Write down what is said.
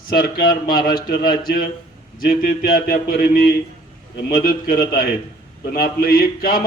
सरकार, महाराष्ट्र राज्य जे ते त्या त्या परीने मदत करत आहेत, पण आपलं एक काम.